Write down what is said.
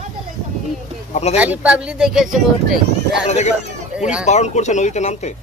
আপনাদের খালি পাবলিক দেখে সব ওঠে। আপনাদেরকে পুলিশ বারণ করছে নদীতে নামতে?